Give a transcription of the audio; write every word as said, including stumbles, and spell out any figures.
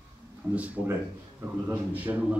Da se povredi. Tako da kažem još jednom,